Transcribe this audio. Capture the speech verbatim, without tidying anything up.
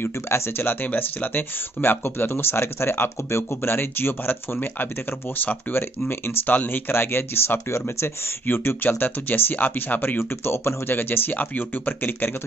YouTube ऐसे चलाते हैं वैसे चलाते हैं। तो मैं आपको बता दूंगा सारे के सारे आपको बेवकूफ़ बना रहे हैं। जियो भारत फोन में अभी तक वो सॉफ्टवेयर इनमें इंस्टॉल नहीं कराया गया जिस सॉफ्टवेयर में से यूट्यूब चलता है। तो जैसे आप यहाँ पर यूट्यूब तो ओपन हो जाएगा, जैसे आप यूट्यूब पर क्लिक करेंगे तो।